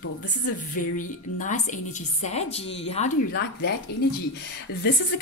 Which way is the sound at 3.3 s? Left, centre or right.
Left.